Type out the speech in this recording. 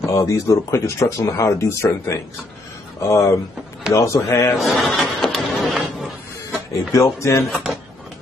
These little quick instructions on how to do certain things. It also has a built-in